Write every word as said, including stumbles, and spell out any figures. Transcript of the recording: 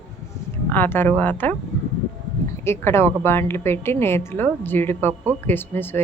ఆ తరువాత ఇక్కడ ఒక బాండ్లు పెట్టి నేతిలో జీడిపప్పు, కిస్మిస్.